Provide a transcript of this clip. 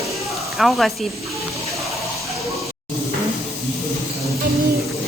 เอากะสิ อันนี้